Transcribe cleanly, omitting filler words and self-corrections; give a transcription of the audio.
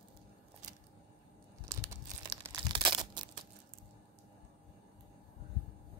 (no speech)